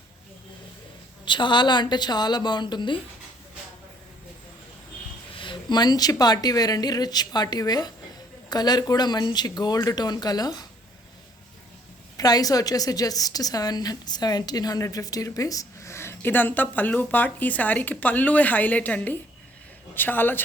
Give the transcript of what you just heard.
చాలా అంటే చాలా బాగుంటుంది. మంచి పార్టీ వేర్ అండి, rich party wear. Colour కూడా మంచి gold tone colour. Price వచ్చేసి జస్ట్ ₹1750. ఇదంతా పళ్ళు పార్ట్. ఈ శారీకి పళ్ళు హైలైట్ అండి. చాలా.